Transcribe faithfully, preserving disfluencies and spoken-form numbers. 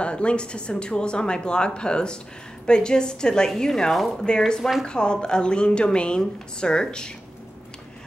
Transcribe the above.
Links to some tools on my blog post, but just to let you know, there's one called a lean domain search.